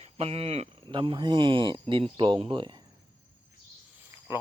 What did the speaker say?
มันทำให้ดินโปร่งด้วย